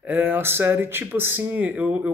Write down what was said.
É a série, tipo assim, eu